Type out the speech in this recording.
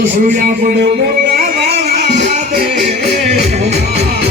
આપણે મોરલા વાળા.